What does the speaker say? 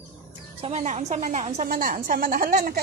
Sama na, unsa man na, unsa man na, unsa man na. Hala, naka.